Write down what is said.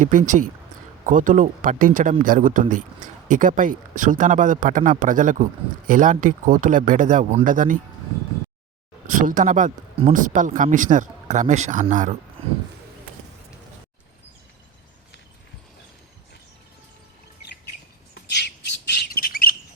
పిలిపించి కోతులు పట్టించడం జరుగుతుంది. ఇకపై సుల్తానాబాద్ పట్టణ ప్రజలకు ఎలాంటి కోతుల బెడద ఉండదని సుల్తానాబాద్ మున్సిపల్ కమిషనర్ రమేష్ అన్నారు.